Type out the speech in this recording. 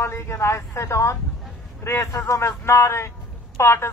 Colleague and I sit on. Racism is not a partisan.